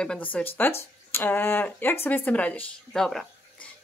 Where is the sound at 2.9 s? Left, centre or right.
Centre.